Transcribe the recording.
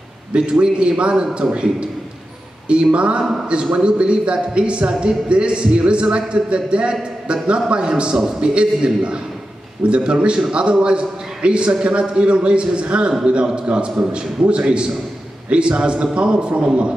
Between Iman and Tawheed. Iman is when you believe that Isa did this, he resurrected the dead, but not by himself, bi'idhnillah, with the permission. Otherwise, Isa cannot even raise his hand without God's permission. Who's Isa? Isa has the power from Allah.